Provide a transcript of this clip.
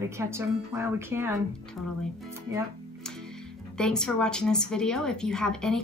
To catch them while we can. Totally. Yep. Thanks for watching this video. If you have any